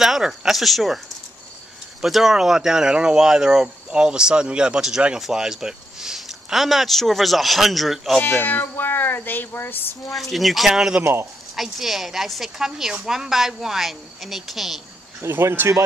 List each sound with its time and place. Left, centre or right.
0.0 s speech: centre
8.2 s speech: left
10.3 s a woman's voice: centre
15.2 s speech: right